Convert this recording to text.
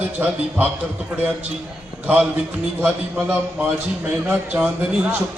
झाली भाकर तुकड्यांची, घालवीत निघाली मला माझी मैना चांदनी.